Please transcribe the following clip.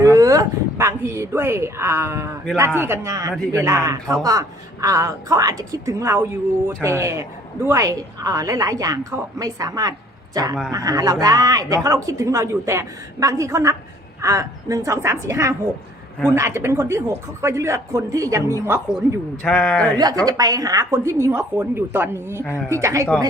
รือบางทีด้วย เวลา หน้าที่การงาน หน้าที่การงาน เวลาเขาก็เขาอาจจะคิดถึงเราอยู่ ใช่ แต่ด้วยหลาย ๆ อย่างเขาไม่สามารถจะมาหาเราได้ แต่เขาเราคิดถึงเราอยู่แต่บางทีเขานับ1 2 3 4 5 6คุณอาจจะเป็นคนที่หกเขาก็จะเลือกคนที่ยังมีหัวโขนอยู่ ใช่ เลือกที่จะไปหาคนที่มีหัวโขนอยู่ตอนนี้ ที่จะให้คุณให้